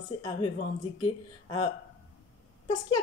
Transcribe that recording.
À revendiquer, parce qu'il y a